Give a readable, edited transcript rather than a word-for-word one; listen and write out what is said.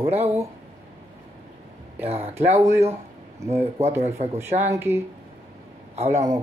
Bravo, a Claudio, 94 Alfa Eco Yankee. Hablábamos.